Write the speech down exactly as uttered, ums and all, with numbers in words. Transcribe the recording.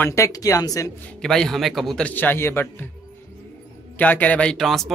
Contact किया हमसे कि भाई हमें कबूतर चाहिए, बट क्या करें भाई, ट्रांसपोर्ट।